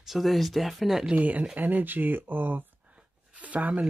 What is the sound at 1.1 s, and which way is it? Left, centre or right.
Speech, right.